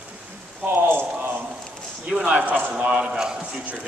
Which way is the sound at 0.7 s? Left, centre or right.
Right.